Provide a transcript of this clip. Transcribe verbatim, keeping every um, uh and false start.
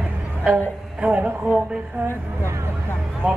เออถวายบังคมไหมคะ